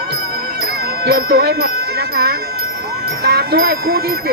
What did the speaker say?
เตรียมตัวให้พร้อมนะคะ ตามด้วยคู่ที่